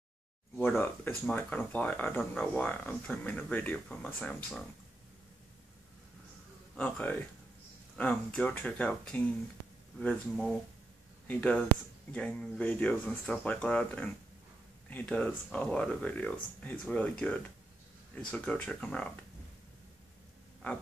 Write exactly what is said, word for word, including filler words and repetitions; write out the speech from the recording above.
What up? It's Mike Gonna Fly. I don't know why I'm filming a video for my Samsung. Okay. Um, go check out King Vismal. He does gaming videos and stuff like that, and he does a lot of videos. He's really good. You should go check him out. I